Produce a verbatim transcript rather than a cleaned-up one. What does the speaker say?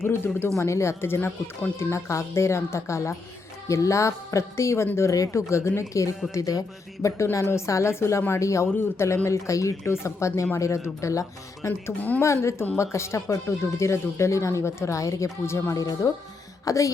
ಇಬ್ಬರು ದುಡಿದು ಮನೇಲಿ ಹತ್ತು ಜನ ಕುತ್ಕೊಂಡು ತಿನ್ನೋಕ್ಕಾಗದೇ ಇರೋಂಥ ಕಾಲ. ಎಲ್ಲ ಪ್ರತಿ ಒಂದು ರೇಟು ಗಗನಕ್ಕೇರಿ ಕೂತಿದೆ. ಬಟ್ಟು ನಾನು ಸಾಲ ಸೂಲ ಮಾಡಿ ಅವರು ಇವ್ರ ತಲೆ ಮೇಲೆ ಕೈ ಇಟ್ಟು ಸಂಪಾದನೆ ಮಾಡಿರೋ ದುಡ್ಡಲ್ಲ. ನಾನು ತುಂಬ ಅಂದರೆ ತುಂಬ ಕಷ್ಟಪಟ್ಟು ದುಡ್ದಿರೋ ದುಡ್ಡಲ್ಲಿ ನಾನು ಇವತ್ತು ರಾಯರಿಗೆ ಪೂಜೆ ಮಾಡಿರೋದು. ಆದರೆ.